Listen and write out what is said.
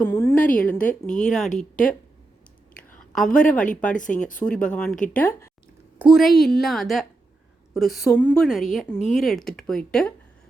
முன்னர் எழுந்து நீராடிட்டு அவரை வழிபாடு செய்யுங்க. சூரிய பகவான் கிட்ட குறை இல்லாத ஒரு சொம்பு நிறைய நீரை எடுத்துகிட்டு போயிட்டு.